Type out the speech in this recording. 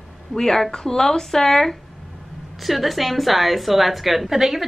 We are closer to the same size, so that's good. But thank you for